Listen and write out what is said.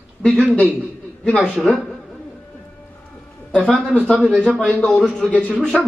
Bir gün değil. Gün aşırı. Efendimiz tabi Recep ayında oruçlu geçirmiş ama.